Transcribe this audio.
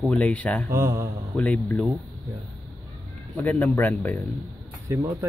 Kulay siya. Oo. Kulay blue. Yeah. Magandang brand ba yun? Si Mota.